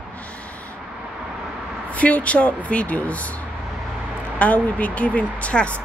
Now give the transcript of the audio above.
Future videos, I will be giving tasks.